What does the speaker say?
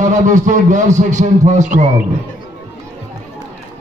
District girls section first call.